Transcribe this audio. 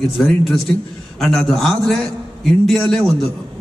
It's very interesting. And ಅದು ಆದರೆ ಇಂಡಿಯಾಲೇ ಒಂದು.